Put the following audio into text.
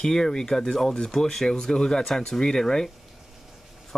Here we got all this bullshit. Who got time to read it, right?